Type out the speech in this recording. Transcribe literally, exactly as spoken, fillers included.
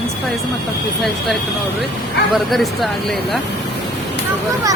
Fries ಮತ್ತು pizza ಇಷ್ಟ ಆಯ್ತು ನೋಡ್ರಿ. ಬರ್ಗರ್ ಇಷ್ಟ ಆಗಲೇ ಇಲ್ಲ.